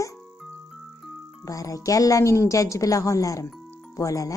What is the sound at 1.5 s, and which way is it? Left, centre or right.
A woman's voice, left.